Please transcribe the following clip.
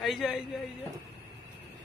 આઈ જા, આઈ જા, આઈ જા.